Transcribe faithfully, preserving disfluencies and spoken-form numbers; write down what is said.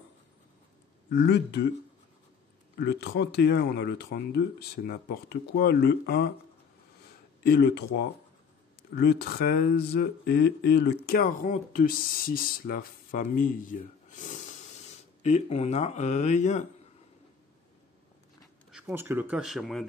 Le deux, le trente et un, on a le trente-deux, c'est n'importe quoi. Le un et le trois, le treize et, et le quarante-six, la famille. Et on n'a rien. Je pense que le cash, il y a moyen de